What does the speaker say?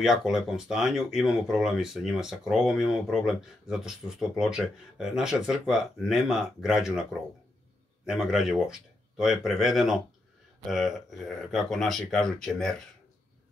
Jako lepom stanju, imamo problem i sa njima, sa krovom imamo problem, zato što su to ploče. Naša crkva nema građu na krovu, nema građe uopšte. To je prevedeno, kako naši kažu, ćemer.